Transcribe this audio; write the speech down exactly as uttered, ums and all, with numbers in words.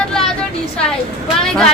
એટલે આ તો ડીસા પણ.